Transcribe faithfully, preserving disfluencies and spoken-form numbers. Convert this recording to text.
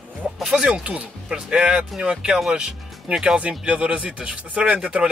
Faziam tudo. É, tinham aquelas, tinham aquelas empilhadorazitas. Vocês devem ter trabalhado.